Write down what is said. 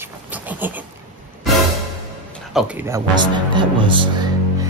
Okay, that was.